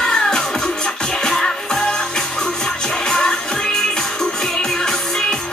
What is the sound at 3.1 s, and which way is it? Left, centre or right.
Music, centre.